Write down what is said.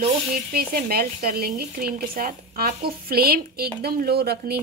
Low heat पे इसे melt कर लेंगे क्रीम के साथ। आपको फ्लेम एकदम लो रखनी।